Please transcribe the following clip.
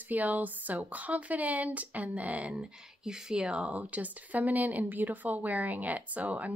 Feel so confident, and then you feel just feminine and beautiful wearing it. So I'm